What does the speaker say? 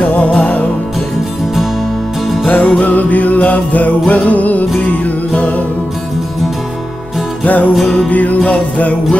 All out there. There will be love, there will be love. There will be love, there will.